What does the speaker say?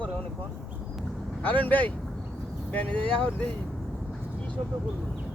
করে অনেকক্ষণ। কারণ ভাই বেন ইয়াহর দেই কি শব্দ করলো।